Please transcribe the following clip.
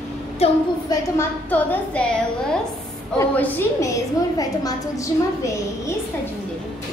Então o Puff vai tomar todas elas hoje mesmo, ele vai tomar tudo de uma vez, tadinho dele.